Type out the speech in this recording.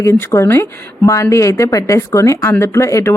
వెలిగించుకొని బాండీ అయితే పెట్టేసుకొని అందులో ఎటువంటి